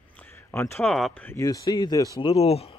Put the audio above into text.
On top, you see this little